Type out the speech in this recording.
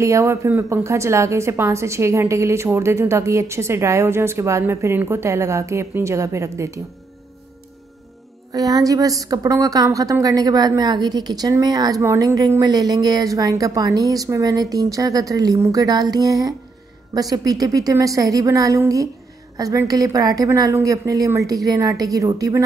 लिया हुआ। फिर मैं पंखा चला के इसे 5 से 6 घंटे के लिए छोड़ देती हूँ ताकि ये अच्छे से ड्राई हो जाए। उसके बाद मैं फिर इनको तय लगा के अपनी जगह पे रख देती हूँ। और यहाँ जी बस कपड़ों का काम ख़त्म करने के बाद मैं आ गई थी किचन में। आज मॉर्निंग ड्रिंक में ले लेंगे अजवाइन का पानी। इसमें मैंने 3-4 कतरे लीमू के डाल दिए हैं। बस ये पीते पीते मैं सहरी बना लूँगी, हस्बैंड के लिए पराठे बना लूँगी, अपने लिए मल्टीग्रेन आटे की रोटी बना।